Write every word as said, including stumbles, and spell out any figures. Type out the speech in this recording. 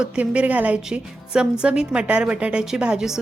कोथिंबीर घालायची. चमचमीत मटार बटाट्याची भाजी.